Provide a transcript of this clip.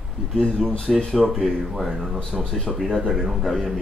Y que es de un sello que, bueno, no sé, un sello pirata que nunca vi en mi